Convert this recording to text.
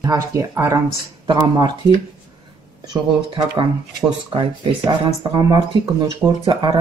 Իհարկե առանց տղամարդի, ժողովրդական խոսք այդպես, առանց տղամարդի կնոջ գործը։